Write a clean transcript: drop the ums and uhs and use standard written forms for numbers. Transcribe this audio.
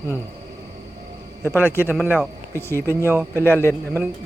เฮ็ดภารกิจให้มันแล้ว ไปขี้ไปเยี่ยว ไปแล่นเล่นให้มัน